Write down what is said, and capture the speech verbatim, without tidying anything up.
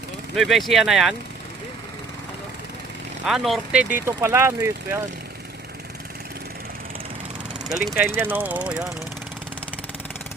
Nueva Ecija na yan? Ah, Norte dito pala. Nueva yan. Galing kail yan, oh. Oh, yan, oh.